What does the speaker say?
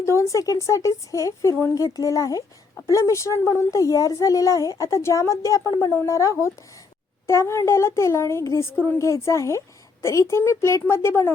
2 सेकंडसाठीच हे फिरवून घेतलेलं आहे. आपलं मिश्रण बनवून तयार झालेलं आहे. आता ज्यामध्ये आपण बनवणार आहोत त्या भांड्याला तेलाने ग्रीस करून घ्यायचं आहे. तर इथे मी प्लेटमध्ये बनवणार.